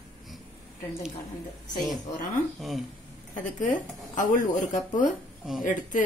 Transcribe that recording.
ரெண்டும் கலந்து செய்ய போகிறோம். அதுக்கு அவல் ஒரு கப்பு எடுத்து.